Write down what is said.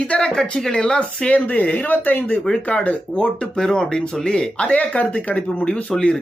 இதர கட்சிகள் எல்லாம் சேர்ந்து 25 விழுக்காடு ஓட்டு பெறும் அப்படின்னு சொல்லி அதே கருத்து கணிப்பு முடிவு சொல்லி.